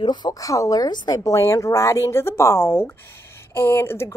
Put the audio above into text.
Beautiful colors. They blend right into the bog. And the